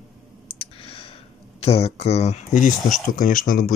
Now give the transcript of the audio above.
Так, единственное, что, конечно, надо будет.